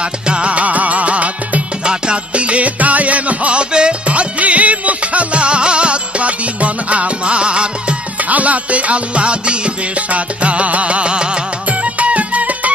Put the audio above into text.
যাকাত। যাকাত দিলে কায়েম হবে আজি মুসালাত, বাদি মন আমার সালাতে আল্লাহ দিবে সাক্ষাৎ।